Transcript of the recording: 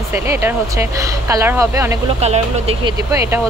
সেলে। এটার হচ্ছে কালার হবে অনেকগুলো, কালারগুলো দেখিয়ে দিব। এটা।